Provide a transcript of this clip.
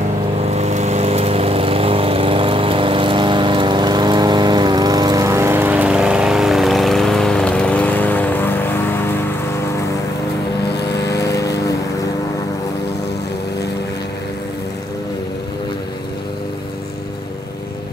(no speech)